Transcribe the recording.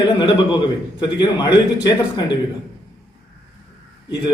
ಎಲ್ಲ ನಡಬಗ್ ಹೋಗವೆ. ಸದ್ಯಕ್ಕೆ ಮಳೆ ಇದು ಚೇತರಿಸ್ಕೊಂಡಿವಿ ಈಗ. ಇದು.